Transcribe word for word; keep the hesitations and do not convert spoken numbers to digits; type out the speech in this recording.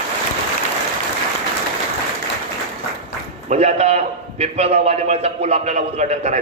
म्हणजे आता पिंपळगाव वालेमाळचा पूल आपल्याला उद्घाटन करायचं.